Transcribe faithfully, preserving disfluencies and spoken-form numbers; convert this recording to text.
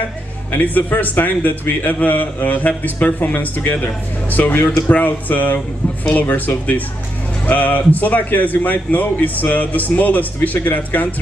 And it's the first time that we ever uh, have this performance together. So we are the proud uh, followers of this. Uh, Slovakia, as you might know, is uh, the smallest Visegrad country.